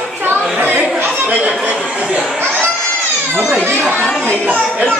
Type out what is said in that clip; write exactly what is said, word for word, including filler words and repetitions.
Take it, take it, take it.